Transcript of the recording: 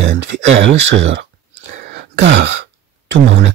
في أعلى الشجرة. Gare، ثم هناك.